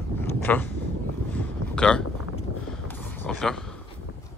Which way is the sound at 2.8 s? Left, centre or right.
Centre.